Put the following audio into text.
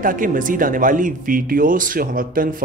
ताकि मज़ीद आने वाली वीडियोस वक्तन।